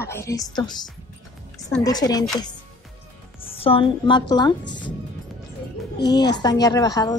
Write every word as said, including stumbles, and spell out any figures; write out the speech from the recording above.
A ver estos. Están diferentes. Son McClungs y están ya rebajados.